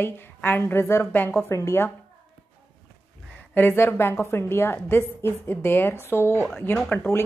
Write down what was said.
And Reserve Bank of India. Reserve Bank of India, this is there. So, controlling.